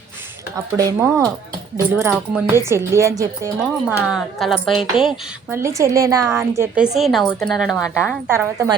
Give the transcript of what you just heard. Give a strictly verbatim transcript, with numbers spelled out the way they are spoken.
అప్పుడేమో డెలివరీ అవ్వకముందే చెల్లి అని చెప్తేమో మా అక్కల అబ్బాయి అయితే మళ్ళీ చెల్లేనా అని చెప్పేసి నవ్వుతున్నారనమాట. తర్వాత.